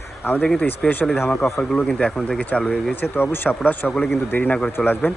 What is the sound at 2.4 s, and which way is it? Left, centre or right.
Speech, left.